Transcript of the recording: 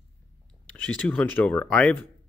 She's too hunched over. I've